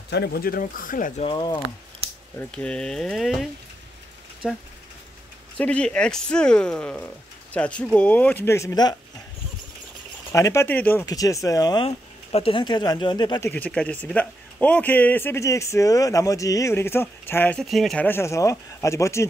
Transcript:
저는 본지 들으면 큰일 나죠. 이렇게. 자, 세비지 X. 자, 출고 준비하겠습니다. 안에 배터리도 교체했어요. 배터리 상태가 좀 안 좋은데 배터리 교체까지 했습니다. 오케이, 세비지 X. 나머지 우리께서 잘 세팅을 잘 하셔서 아주 멋진.